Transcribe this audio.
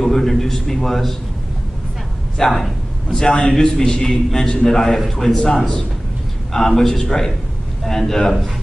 Who introduced me was? Sally. When Sally introduced me, she mentioned that I have twin sons, which is great. And